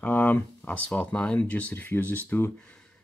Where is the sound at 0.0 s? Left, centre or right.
Left.